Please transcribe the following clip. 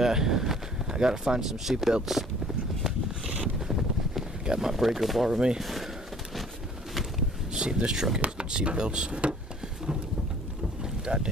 I gotta find some seatbelts. Got my breaker bar with me. See if this truck has good seatbelts. Goddamn.